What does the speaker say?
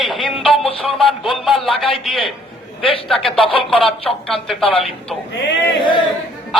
হিন্দু মুসলমান গোলমাল লাগাই দিয়ে দেশটাকে দখল করার চক্রান্তে তারা লিপ্ত।